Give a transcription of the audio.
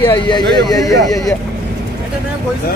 Ya.